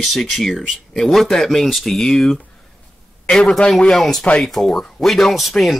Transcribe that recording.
6 years. And what that means to you, everything we own is paid for. We don't spend